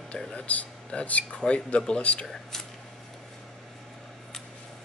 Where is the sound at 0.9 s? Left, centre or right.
Left.